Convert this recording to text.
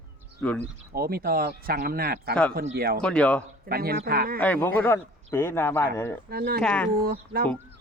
อยู่ โอ้มีต่อช่างอำนาจฝัน ครับ คนเดียว คนเดียว ฝันเห็นพระ ไอ้ผมก็นอนปีหน้าบ้านเนี่ย เรานอน ค่ะ อยู่เรา ผม